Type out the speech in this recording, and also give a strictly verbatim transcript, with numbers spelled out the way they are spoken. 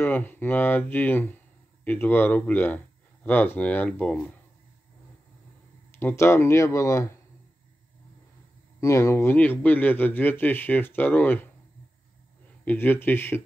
На один и два рубля. Разные альбомы. Но там не было... Не, ну в них были это две тысячи второй и две тысячи.